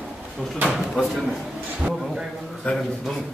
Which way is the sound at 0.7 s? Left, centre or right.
Centre.